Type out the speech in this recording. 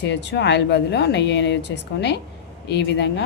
చేయొచ్చు. ఆయిల్ బదులు నెయ్యి అయినా యూజ్ చేసుకొని ఈ విధంగా.